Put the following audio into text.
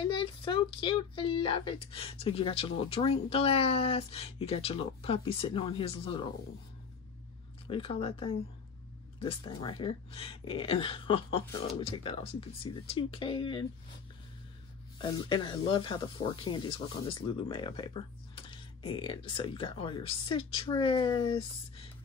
That's so cute. I love it. So you got your little drink glass. You got your little puppy sitting on his little, what do you call that thing? This thing right here. And let me take that off so you can see the toucan. And I love how the four candies work on this Lulumayo paper. And so you got all your citrus.